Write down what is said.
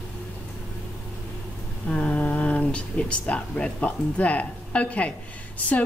And it's that red button there. Okay, so